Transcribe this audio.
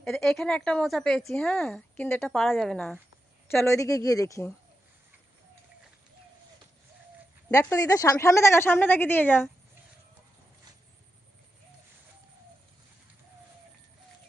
এখানে একটা মোচা পেয়েছি, হ্যাঁ, কিন্তু এটা পারা যাবে না। চলো ওইদিকে গিয়ে দেখি। দেখ তো দিদা, সামনে দেখা, সামনে তাকিয়ে দিয়ে যা।